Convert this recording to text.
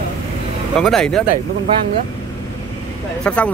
Còn có đẩy nữa, đẩy mới còn vang nữa. Sắp xong.